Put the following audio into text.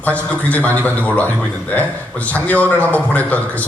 관심도 굉장히 많이 받는 걸로 알고 있는데 먼저 작년을 한번 보냈던 그.